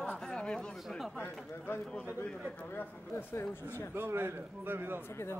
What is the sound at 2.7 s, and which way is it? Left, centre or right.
Speech, left.